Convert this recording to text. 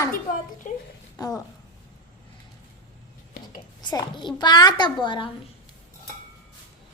பார்த்துட்டு. ஓ, சரி, இப்போ ஆற்ற போகிறோம்.